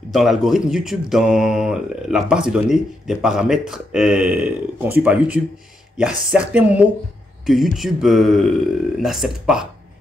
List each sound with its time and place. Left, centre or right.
0.1 s speech: centre